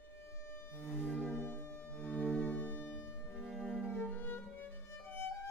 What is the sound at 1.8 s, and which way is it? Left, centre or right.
Music, left.